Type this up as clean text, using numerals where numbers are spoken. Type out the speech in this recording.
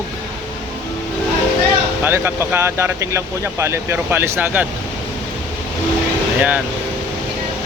Pale, kapag darating lang po niya, pero palis na agad. Ayan.